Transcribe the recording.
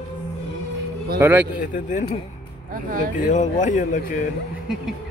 Ahora este es de él. Lo que lleva Guayo, lo que...